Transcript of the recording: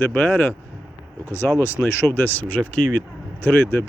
ДБР. Оказалось, знайшов десь вже в Києві 3 ДБР.